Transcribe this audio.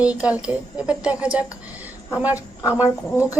নেই কালকে। এবার দেখা যাক, আমার আমার মুখের।